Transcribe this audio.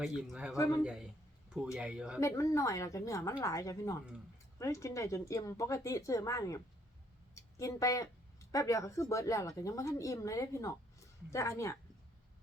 ไม่อิ่มนะครับเพราะมันใหญ่ภูใหญ่อยู่ครับ เม็ดมันหน่อยแล้วก็เนื้อมันหลายจ้ะพี่น้อง อืม เลยกินได้จนอิ่มปกติซื้อมาเนี่ยกินไปแป๊บเดียวก็คือเบิดแล้วแล้วก็ยังบ่ทันอิ่มเลยเด้พี่น้องแต่อันเนี้ย